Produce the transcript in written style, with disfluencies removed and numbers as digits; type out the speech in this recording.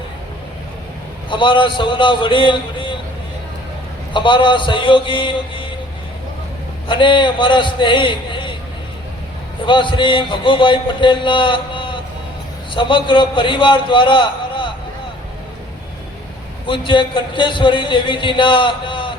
અમારા સૌના વડીલ, અમારા સહયોગી અને અમારા સ્નેહી એવા શ્રી ભગુભાઈ પટેલના સમગ્ર પરિવાર દ્વારા પૂજ્ય કનકેશ્વરી દેવીજીના.